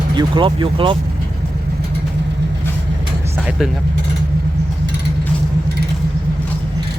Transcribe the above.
อยู่ครบอยู่ครบ สายตึงครับ